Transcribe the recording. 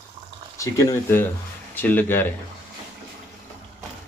Chicken with చిల్లు గారె.